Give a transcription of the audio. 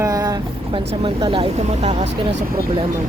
Pansamantala ay tumatakas ka na sa problema.